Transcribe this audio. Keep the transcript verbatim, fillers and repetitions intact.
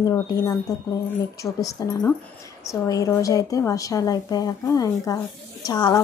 Routine అంతా మీకు చూపిస్తున్నాను. సో ఈరోజు అయితే వర్షాలు అయిపోయాక ఇంకా చాలా.